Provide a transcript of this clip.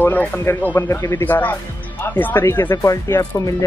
Open करके भी दिखा रहे हैं। इस तरीके से क्वालिटी आपको मिल जाएगी।